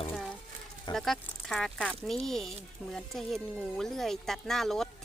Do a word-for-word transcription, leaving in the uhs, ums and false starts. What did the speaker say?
ค่ะแล้วก็ขากลับนี่เหมือนจะเห็นงูเลื่อยตัดหน้ารถ